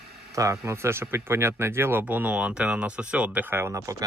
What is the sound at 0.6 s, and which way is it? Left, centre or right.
Speech, right.